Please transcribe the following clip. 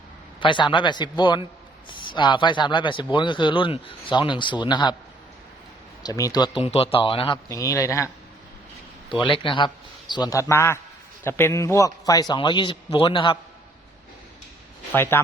ไฟ 380 โวลต์ไฟ 380 โวลต์ก็คือรุ่น 210 นะครับ จะมีตัวตุงตัวต่อนะครับ อย่างนี้เลยนะฮะ ตัวเล็กนะครับ ส่วนถัดมาจะเป็นพวกไฟ 220 โวลต์นะครับ ไฟตาม